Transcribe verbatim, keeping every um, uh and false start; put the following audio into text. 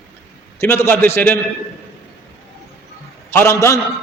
Kıymetli kardeşlerim, haramdan.